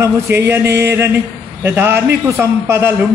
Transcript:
చేయనేరని ధార్మికు సంపదలు.